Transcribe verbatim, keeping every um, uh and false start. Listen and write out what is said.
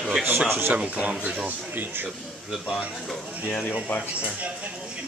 About six or seven kilometers off the beach. The, the box car. Yeah, the old boxcar.